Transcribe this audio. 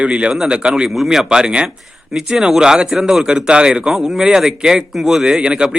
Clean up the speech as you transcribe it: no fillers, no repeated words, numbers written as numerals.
வந்து அந்த காணொலியை முழுமையா பாருங்க. நிச்சயம் ஒரு ஆகச்சிறந்த ஒரு கருத்தாக இருக்கும். உண்மையிலேயே அதை கேட்கும்போது எனக்கு அப்படி.